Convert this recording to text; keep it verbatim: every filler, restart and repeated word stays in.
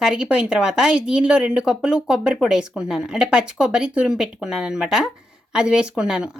కరిగిపోయిన తర్వాత దీనిలో రెండు కప్పులు కొబ్బరి పొడి వేసుకుంటున్నాను. అంటే పచ్చి కొబ్బరి తురిమి పెట్టుకున్నాను అనమాట, అది వేసుకున్నాను.